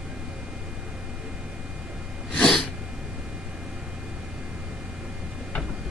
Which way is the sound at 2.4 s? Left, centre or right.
Centre.